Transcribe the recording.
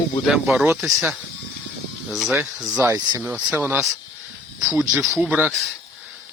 Будемо боротися з зайцями. Оце у нас Fuji Fubrax.